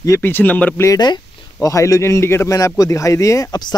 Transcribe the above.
ये पीछे number plate है और हाइलोजन इंडिकेटर मैंने आपको दिखाई दिए हैं। अब।